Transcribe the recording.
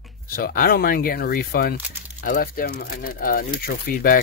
So I don't mind getting a refund. I left them a neutral feedback.